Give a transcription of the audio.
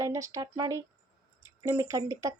Start ಮಾಡಿ, ನಿಮಗೆ ಖಂಡಿತ.